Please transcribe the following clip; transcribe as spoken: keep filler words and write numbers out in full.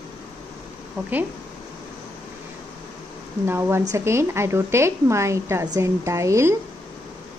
Okay. Now once again I rotate my Zentyal.